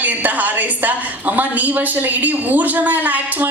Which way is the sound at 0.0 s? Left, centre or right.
Right.